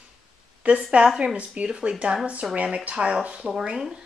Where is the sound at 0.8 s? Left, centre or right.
Centre.